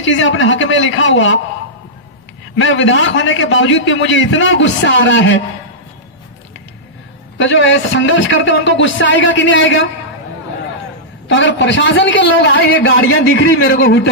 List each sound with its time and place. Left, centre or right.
0.0 s a man's voice: left
2.5 s a man's voice: left
7.3 s a man's voice: left
11.2 s a man's voice: left